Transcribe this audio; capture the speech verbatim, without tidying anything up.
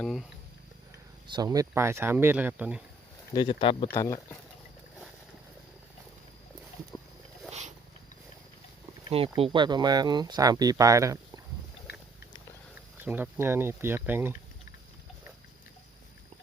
สองเมตรปลายสามเมตรแล้วครับตอนนี้เดี๋ยวจะตัดบตันละ นี่ปลูกไว้ประมาณสามปีปลายแล้วครับ สำหรับหญ้านี่เปียแปลงนี่